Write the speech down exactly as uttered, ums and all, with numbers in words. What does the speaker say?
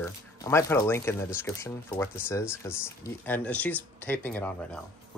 I might put a link in the description for what this is, because, and she's taping it on right now.